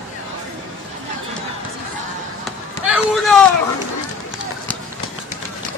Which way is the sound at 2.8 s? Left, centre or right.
Centre.